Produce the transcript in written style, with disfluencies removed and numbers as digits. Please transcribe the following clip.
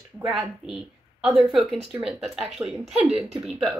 Grab the other folk instrument that's actually intended to be bow.